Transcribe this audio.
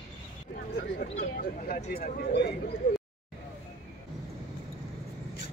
हाँ जी, हाँ जी।